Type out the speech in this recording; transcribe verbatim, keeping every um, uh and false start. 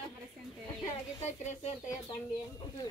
Presente. Aquí estoy presente yo también.